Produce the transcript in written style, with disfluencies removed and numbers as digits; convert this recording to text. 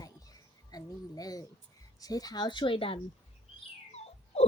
อันนี้เลย ใช้เท้าช่วยดัน